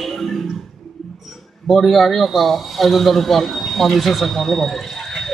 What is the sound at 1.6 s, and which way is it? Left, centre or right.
A man's voice, centre.